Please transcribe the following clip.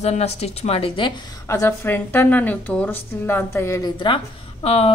Stitch ಮಾಡಿದ್ದೆ, ಅದರ ಫ್ರಂಟನ್ನು ನೀವು ತೋರಿಸ್ಲಿಲ್ಲ ಅಂತ ಹೇಳಿದ್ರ.